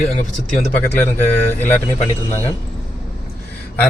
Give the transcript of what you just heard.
அங்கே சுற்றி வந்து பக்கத்தில் இருக்க எல்லாத்தையுமே பண்ணிட்டு இருந்தாங்க.